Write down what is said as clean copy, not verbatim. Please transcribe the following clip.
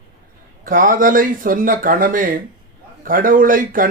காதலை சொன்ன கணமே கடவுளை.